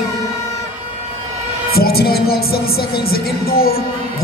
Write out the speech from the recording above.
49.17 seconds, the indoor.